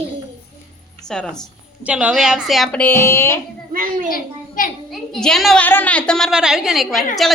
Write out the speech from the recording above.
સરસ. ચલો, હવે આવશે આપણે જેનો વારો. ના, તમારો વારો આવી ગયો ને એકવાર. ચલો.